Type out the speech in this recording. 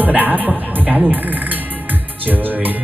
Rất là đã hai cái luôn. Trời.